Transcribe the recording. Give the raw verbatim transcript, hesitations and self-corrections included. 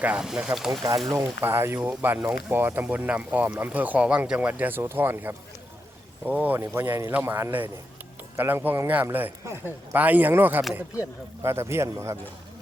กาศนะครับของการลงปลาอยู่บ้านหนองปอตำบลน้ำอ้อมอำเภอคอวังจังหวัดยโสธรครับ โอ้นี่พ่อใหญ่นี่เล่าหมานเลยนี่กำลังพ่องามๆเลยปลาอีหยังเนาะครับนี่ ตะเพียนครับ ปลาตะเพียนบ่ครับนี่